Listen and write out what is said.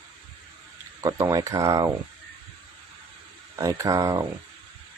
ก็ต้อง iCloud iCloud.